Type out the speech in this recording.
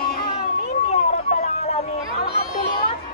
Amin ya rabbal alamin. Alhamdulillah.